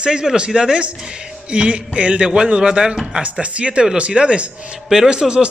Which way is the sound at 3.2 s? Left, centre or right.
Right.